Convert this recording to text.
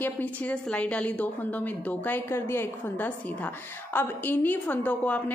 पीछे से सिलाई डाली, दो फंदों में दो का एक कर दिया, एक फंदा सीधा। अब इन्हीं फंदों को आपने